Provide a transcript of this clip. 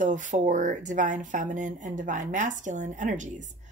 So for divine feminine and divine masculine energies.